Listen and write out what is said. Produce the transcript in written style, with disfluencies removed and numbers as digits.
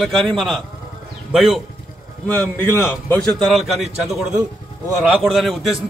కానీ మన మిగిలిన భవిష్యత్ తరాలు కానీ చెందకూడదు, రాకూడదనే ఉద్దేశం.